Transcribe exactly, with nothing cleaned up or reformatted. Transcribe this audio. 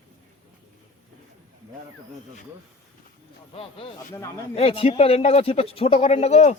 এই ছিপটা দেন না গো, ছিপটা ছোট করেন না গো।